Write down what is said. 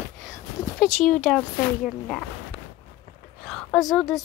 Let's put you down for your nap. Also, this